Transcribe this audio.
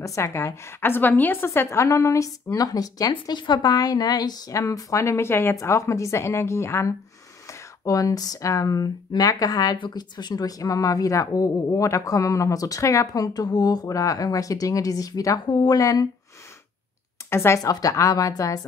Das ist ja geil. Also bei mir ist das jetzt auch noch nicht gänzlich vorbei, ne? Ich freunde mich ja jetzt auch mit dieser Energie an und merke halt wirklich zwischendurch immer mal wieder, oh, oh, oh, da kommen immer noch mal so Triggerpunkte hoch oder irgendwelche Dinge, die sich wiederholen. Sei es auf der Arbeit, sei es